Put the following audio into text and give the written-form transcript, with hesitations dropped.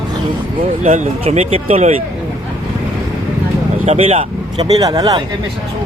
Sumikip tuloy. Kabila, kabila na lang.